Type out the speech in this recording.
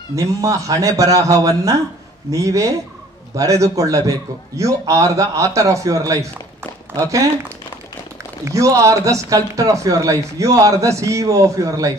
ನಿಮ್ಮ ಹಣೆ ಬರಹವನ್ನ ನೀವೇ ಬರೆದುಕೊಳ್ಳಬೇಕು. You are the author of your life, okay? You are the sculptor of your life. You are the CEO of your life.